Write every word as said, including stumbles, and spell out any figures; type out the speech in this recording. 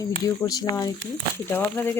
Video করছিলাম আর কি, সেটাও আপনাদেরকে।